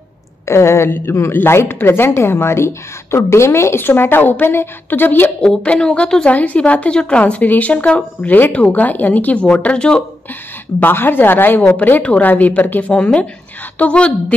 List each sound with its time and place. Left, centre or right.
0.5 s speech: left
0.8 s a woman's voice: left
1.3 s a woman's voice: left
5.4 s a woman's voice: centre
6.3 s a woman's voice: left
10.8 s a woman's voice: left
12.9 s a woman's voice: centre